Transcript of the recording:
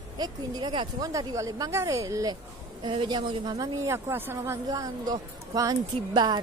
E quindi ragazzi, quando arrivo alle bancarelle, vediamo che mamma mia, qua stanno mangiando, quanti bar.